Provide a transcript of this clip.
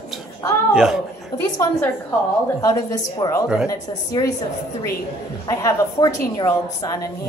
Oh, yeah. Well, these ones are called Out of This World, and it's a series of three. I have a 14-year-old son, and he